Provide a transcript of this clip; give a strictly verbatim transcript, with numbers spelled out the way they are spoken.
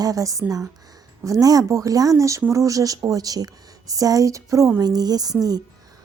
Весна. В небо глянеш, мружиш очі, сяють промені ясні.